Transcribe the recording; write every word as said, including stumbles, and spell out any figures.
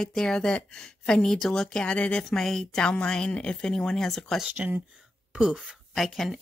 Right there that if I need to look at it, if my downline, if anyone has a question, poof, I can.